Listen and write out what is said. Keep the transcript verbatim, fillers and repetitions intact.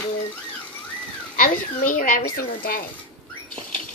Blue. I wish you could be here every single day.